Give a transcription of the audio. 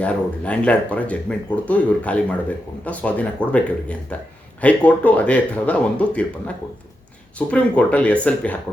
ಯಾರು ಲ್ಯಾಂಡ್ಲಾರ್ಡ್ ಪರ ಜಡ್ಮೆಂಟ್ ಕೊಡ್ತು, ಇವರು ಖಾಲಿ ಮಾಡಬೇಕು ಅಂತ, ಸ್ವಾಧೀನ ಕೊಡಬೇಕು ಇವರಿಗೆ ಅಂತ. ಹೈಕೋರ್ಟು ಅದೇ ಥರದ ಒಂದು ತೀರ್ಪನ್ನು ಕೊಡ್ತು. ಸುಪ್ರೀಂ ಕೋರ್ಟಲ್ಲಿ SLP ಹಾಕೊಂಡು.